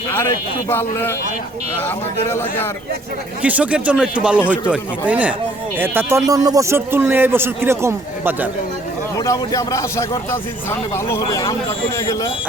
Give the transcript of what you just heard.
আর একটু বাড়লে আমাদের এলাকার কৃষকের জন্য একটু ভালো হইতো আর কি, তাই না? তা তো অন্য অন্য বছর তুলনায় এই বছর কিরকম বাজার? মোটামুটি আমরা আশা করতেছি সামনে ভালো হবে, আমটা কমে গেলে।